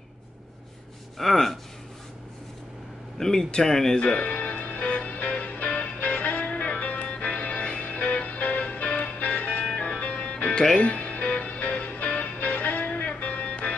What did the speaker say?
Let me turn this up. Okay.